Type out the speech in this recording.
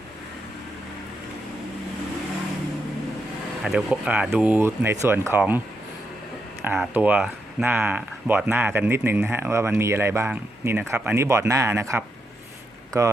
เดี๋ยวดูในส่วนของ ตัวหน้าบอร์ดหน้ากันนิดนึงนะฮะว่ามันมีอะไรบ้างนี่นะครับ อันนี้บอร์ดหน้านะครับ ก็